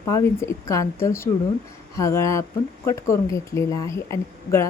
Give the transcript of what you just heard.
पाव इंच इतका अंतर सोडून हा गळा आपण कट करून घेतलेला आहे आणि गळा.